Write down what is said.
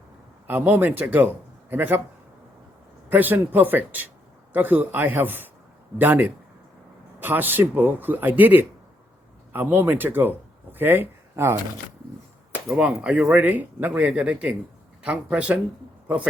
A moment ago เห็นไหมครับ Present perfect ก็คือ I have done it. Past simple คือ I did it a moment ago. โอเคระวัง Are you ready? นักเรียนจะได้เก่งทั้ง present perfect.